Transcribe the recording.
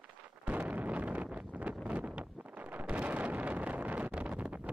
(no speech)